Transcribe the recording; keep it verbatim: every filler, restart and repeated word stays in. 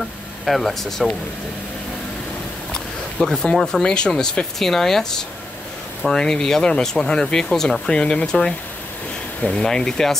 At Lexus of Wilmington. Looking for more information on this fifteen I S or any of the other almost one hundred vehicles in our pre-owned inventory? We have ninety thousand.